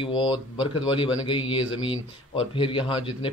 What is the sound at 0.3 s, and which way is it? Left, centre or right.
Speech, centre.